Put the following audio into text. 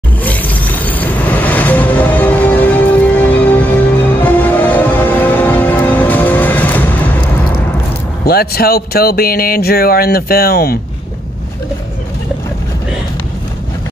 Let's hope Tobey and Andrew are in the film.